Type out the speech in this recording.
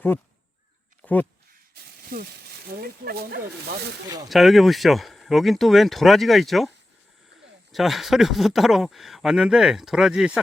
Good. Good. 자, 여기 보십시오. 여긴 또 웬 도라지가 있죠? 자, 서리버섯 따러 왔는데 도라지 싹.